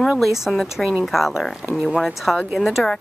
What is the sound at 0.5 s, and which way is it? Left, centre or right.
Speech, centre.